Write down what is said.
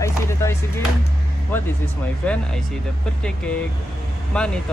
I see the toys again. What is this, my friend? I see the birthday cake, money.